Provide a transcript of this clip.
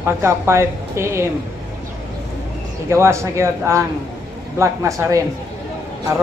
Pagka 5 AM, igawas na gyud ang Black Nazarene.